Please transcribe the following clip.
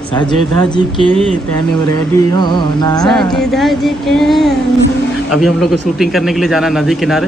सज धज के तेनू रेडी होना, सज धज के। अभी हम लोग को शूटिंग करने के लिए जाना नदी किनारे।